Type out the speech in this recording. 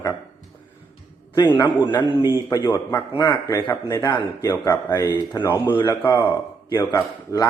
ครับ ซึ่งน้ำอุ่นนั้นมีประโยชน์มาก ๆ เลยครับ ในด้านเกี่ยวกับไอ้ถนอมมือแล้วก็เกี่ยวกับล้าง